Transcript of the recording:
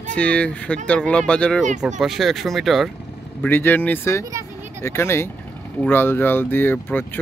শিকদারখোলা বাজারের উপর পাশে 100 মিটার ব্রিজের নিচে এখানেই উড়াল জাল দিয়ে প্রচুর।